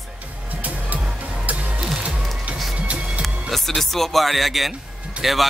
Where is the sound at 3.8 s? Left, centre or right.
Centre.